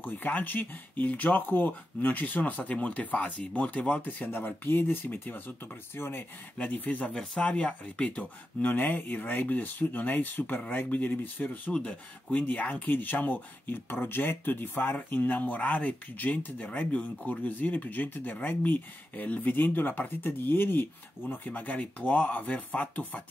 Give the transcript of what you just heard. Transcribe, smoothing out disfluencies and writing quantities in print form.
Coi calci. Il gioco, non ci sono state molte fasi, molte volte si andava al piede, si metteva sotto pressione la difesa avversaria. Ripeto, non è il rugby del sud, non è il super rugby dell'emisfero sud, quindi anche, diciamo, il progetto di far innamorare più gente del rugby o incuriosire più gente del rugby, vedendo la partita di ieri, uno che magari può aver fatto fatica.